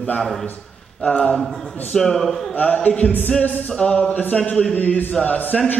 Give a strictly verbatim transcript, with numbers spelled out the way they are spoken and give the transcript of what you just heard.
Batteries. Um, so uh, it consists of essentially these uh, central